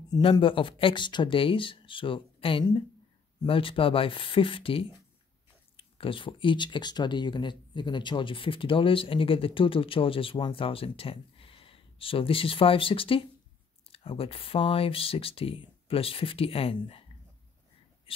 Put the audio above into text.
Number of extra days, so n multiplied by 50, because for each extra day they're gonna charge you $50, and you get the total charge as 1,010. So this is 560. I've got 560 plus 50n.